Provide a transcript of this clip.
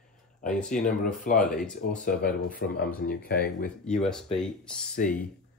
And you see a number of Flyleads also available from Amazon UK with USB-C.